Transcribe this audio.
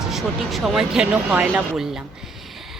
সঠিক সময় কেন হয় না বললাম।